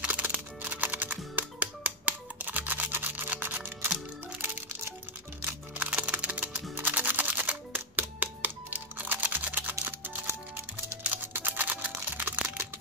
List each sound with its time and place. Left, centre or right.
0.0 s music: right
5.8 s music: right
11.1 s music: right